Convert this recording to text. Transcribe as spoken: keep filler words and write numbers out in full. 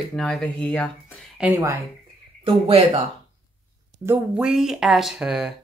Written over here. Anyway, the weather. The we at her.